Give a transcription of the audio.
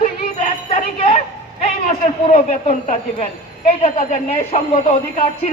ঈদ 1 তারিখে এই মাসের পুরো বেতনটা দিবেন, এইটা তাদের ন্যায়সঙ্গত অধিকার ছিল।